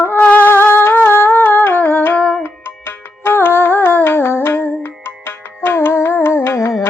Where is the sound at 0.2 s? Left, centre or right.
Left.